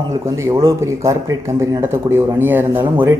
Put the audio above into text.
உங்களுக்கு வந்து எவ்வளோ பெரிய கார்ப்பரேட் கம்பெனி நடத்தக்கூடிய ஒரு அணியாக இருந்தாலும் ஒரே.